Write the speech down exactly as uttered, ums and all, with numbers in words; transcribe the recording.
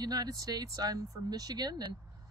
United States. I'm from Michigan, and